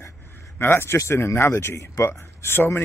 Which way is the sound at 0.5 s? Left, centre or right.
Left.